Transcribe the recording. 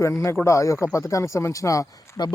వెంటనే కూడా ఈ యొక్క పథకానికి సంబంధించిన డబ్బులు.